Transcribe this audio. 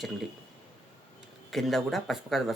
కింద కూడా పసుపు కలర్.